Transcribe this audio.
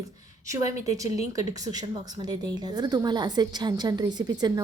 शिवाय मी त्याची link description बॉक्समध्ये देईल. जर तुम्हाला असे छान छान रेसिपीचे.